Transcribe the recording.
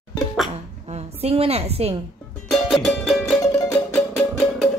Sing mo na, sing.